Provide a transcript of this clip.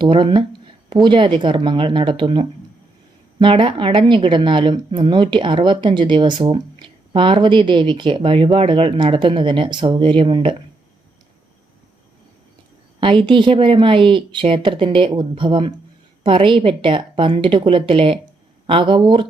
തുറന്ന് പൂജാതി കർമ്മങ്ങൾ നടത്തുന്നു. നട അടഞ്ഞു കിടന്നാലും 365 ദിവസവും പാർവതീദേവിക്ക് വഴിപാടുകൾ നടത്തുന്നതിന് സൗകര്യമുണ്ട്. ഐതിഹ്യപരമായി ക്ഷേത്രത്തിന്റെ ഉദ്ഭവം പറയിപെറ്റ പന്തിരുകുലത്തിലെ അകവൂർ